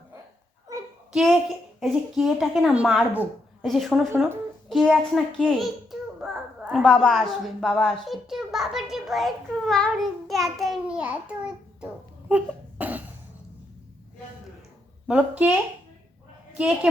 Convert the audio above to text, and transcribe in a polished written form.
কে কে? এই যে কেটাকে না মারবো। এই যে শোনো শোনো, কে আছে না কে? বাবা আসবে, বাবা আসবে। বলো কে কে কে।